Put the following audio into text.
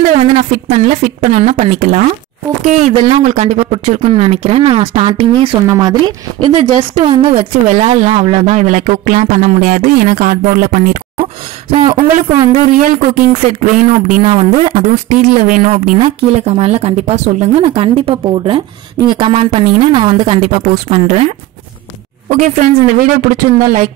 இதை வந்து நான் ஃபிட் பண்ணல, ஃபிட் பண்ணணும்னா பண்ணிக்கலாம். ஓகே, இதெல்லாம் உங்களுக்கு கண்டிப்பாக பிடிச்சிருக்குன்னு நினைக்கிறேன். நான் ஸ்டார்டிங்கே சொன்ன மாதிரி இது ஜஸ்ட் வந்து வச்சு விளாட்லாம், அவ்வளோதான். இதில் குக்லாம் பண்ண முடியாது, ஏன்னா கார்ட்போர்டில் பண்ணியிருக்கோம். ஸோ உங்களுக்கு வந்து real cooking set வேணும் அப்படின்னா வந்து, அதுவும் ஸ்டீலில் வேணும் அப்படின்னா கீழே கமெண்டில் கண்டிப்பாக சொல்லுங்கள், நான் கண்டிப்பாக போடுறேன். நீங்கள் கமெண்ட் பண்ணிங்கன்னா நான் வந்து கண்டிப்பாக போஸ்ட் பண்ணுறேன். ஓகே ஃப்ரெண்ட்ஸ், இந்த வீடியோ பிடிச்சிருந்தா லைக்